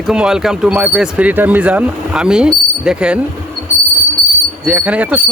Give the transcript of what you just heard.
Welcome to my page free time Mizan. আমি দেখেন যে এখানে এত।